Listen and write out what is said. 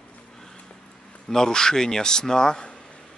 Нарушение сна.